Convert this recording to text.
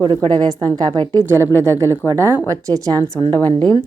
పొడి కూడా వేస్తాం కాబట్టి జలుబులు దగ్గులు కూడా వచ్చే ఛాన్స్ ఉండవండి.